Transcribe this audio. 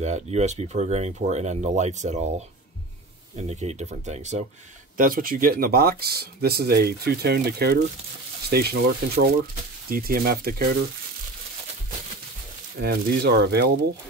That USB programming port, and then the lights that all indicate different things. So that's what you get in the box. This is a two-tone decoder, station alert controller, DTMF decoder, and these are available.